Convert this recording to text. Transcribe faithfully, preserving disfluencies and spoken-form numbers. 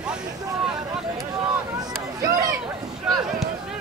Shoot it!